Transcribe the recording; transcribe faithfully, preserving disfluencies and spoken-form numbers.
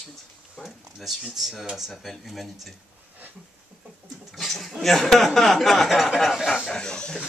Ouais. La suite, ça s'appelle Humanité.